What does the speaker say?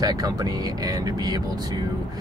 Tech company and to be able to